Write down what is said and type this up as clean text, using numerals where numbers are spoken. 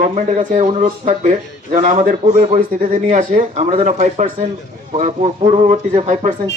গভর্নমেন্টের কাছে অনুরোধ থাকবে যেন আমাদের পূর্বের পরিস্থিতিতে নিয়ে আসে, আমরা যেন 5% পূর্ববর্তী যে 5%।